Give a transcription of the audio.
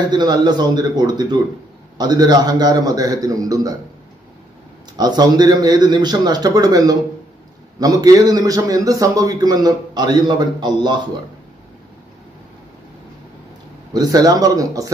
അദ്ദേഹത്തിന് നല്ല സൗന്ദര്യം കൊടുത്തിട്ടുമുണ്ട്. അതിന്റെ ഒരു അഹങ്കാരം അദ്ദേഹത്തിന് ഉണ്ടും താൻ. ആ സൗന്ദര്യം ഏത് നിമിഷം നഷ്ടപ്പെടുമെന്നും നമുക്ക് ഏത് നിമിഷം എന്ത് സംഭവിക്കുമെന്നും അറിയുന്നവൻ അള്ളാഹുവാണ്. ഒരു സലാം പറഞ്ഞു.